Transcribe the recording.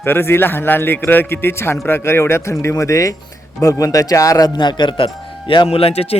खरंच ही लहान लहान लेकरं किती छान प्रकारे एवढ्या थंडीमध्ये भगवंताची आराधना करतात. या मुलांच्या.